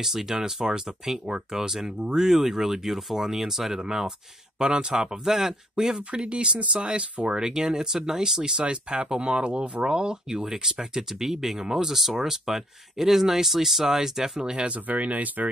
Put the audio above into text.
Nicely done as far as the paintwork goes, and really, really beautiful on the inside of the mouth. But on top of that, we have a pretty decent size for it. Again, it's a nicely sized Papo model overall. You would expect it to be, being a Mosasaurus, but it is nicely sized, definitely has a very nice, very